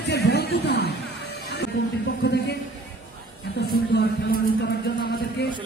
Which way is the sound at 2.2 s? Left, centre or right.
Left.